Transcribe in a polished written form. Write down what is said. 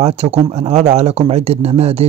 وعدتكم أن أضع لكم عدة نماذج.